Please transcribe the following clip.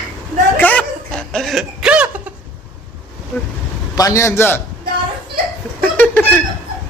का का? पाणी आण जा.